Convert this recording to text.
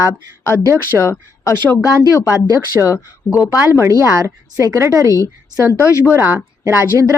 अध्यक्ष अशोक गांधी, उपाध्यक्ष गोपाल मणियार, सेक्रेटरी संतोष बोरा, राजेंद्र.